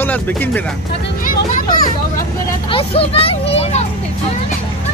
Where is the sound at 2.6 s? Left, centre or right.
Centre.